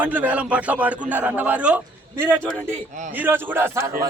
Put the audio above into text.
బండ్లు వేలం పాటలో పాడుకున్నారు అన్నవారు. మీరే చూడండి, ఈ రోజు కూడా.